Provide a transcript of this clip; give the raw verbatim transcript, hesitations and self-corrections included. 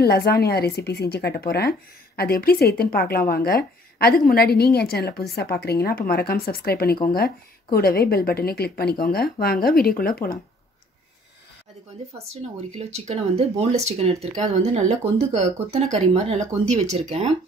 Lasagne recipe செஞ்சு காட்ட போகிறேன். அது எப்படி செய்யுதுன்னு பார்க்கலாம் வாங்க. அதுக்கு முன்னாடி நீங்கள் என் சேனலை புதுசாக பார்க்குறீங்கன்னா அப்போ மறக்காமல் சப்ஸ்கிரைப் பண்ணிக்கோங்க. கூடவே பெல் பட்டனை கிளிக் பண்ணிக்கோங்க. வாங்க வீடியோக்குள்ளே போகலாம். அதுக்கு வந்து ஃபஸ்ட்டு நான் ஒரு கிலோ சிக்கனை வந்து போன்லெஸ் சிக்கன் எடுத்திருக்கேன். அது வந்து நல்லா கொந்து கொத்தனை கறி மாதிரி நல்லா கொந்தி வச்சுருக்கேன்.